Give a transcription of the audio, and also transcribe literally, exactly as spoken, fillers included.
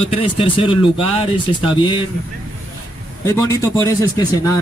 Tres terceros lugares, está bien. Es bonito por eso es que se narra.